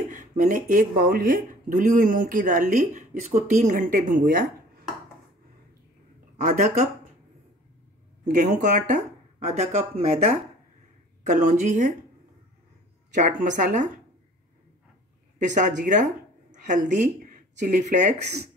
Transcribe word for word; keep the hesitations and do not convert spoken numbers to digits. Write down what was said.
मैंने एक बाउल ये धुली हुई मूंग की दाल ली, इसको तीन घंटे भिगोया। आधा कप गेहूं का आटा, आधा कप मैदा, कलौंजी है, चाट मसाला, पिसा जीरा, हल्दी, चिली फ्लेक्स।